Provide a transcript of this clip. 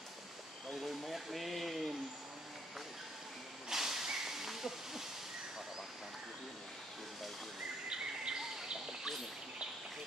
300ម៉ែត្រនេះ ថតដល់បានតាមទៀតទៀតជើងទៅទៀតនេះតាមទៀតនេះ។